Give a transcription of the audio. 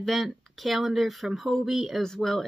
Advent calendar from Hobbii, as well